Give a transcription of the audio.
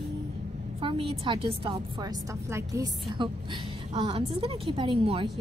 For me, it's hard to stop for stuff like this, so I'm just gonna keep adding more here.